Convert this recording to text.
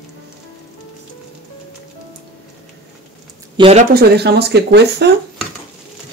Y ahora pues lo dejamos que cueza.